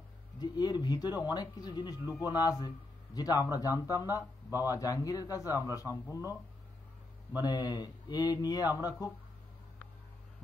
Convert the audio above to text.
যে এর ভিতরে অনেক কিছু জিনিস লুকোনো আছে যেটা আমরা জানতাম না। বাবা জাহাঙ্গীরের কাছে আমরা সম্পূর্ণ মানে এ নিয়ে আমরা খুব।